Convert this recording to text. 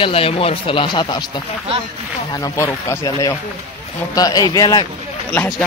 Siellä jo muodostellaan satasta. Vähän on porukkaa siellä jo. Mutta ei vielä läheskään.